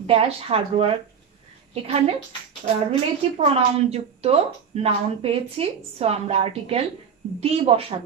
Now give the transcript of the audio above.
Dash hard work. এখানে relative pronoun যুক্ত noun পেয়েছি, সো আমরা আর্টিকেল দি বসাবো।